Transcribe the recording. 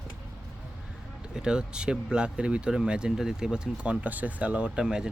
এটা হচ্ছে ব্ল্যাকের ভিতরে ম্যাজেন্টা দেখতে পাচ্ছেন, কন্ট্রাস্টের সালোয়ারটা।